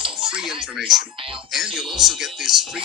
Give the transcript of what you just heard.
Free information. And you'll also get this free.